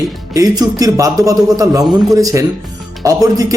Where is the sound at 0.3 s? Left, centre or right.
Centre.